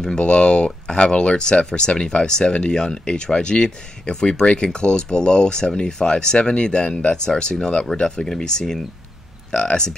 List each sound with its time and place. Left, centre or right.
0.2 s speech: left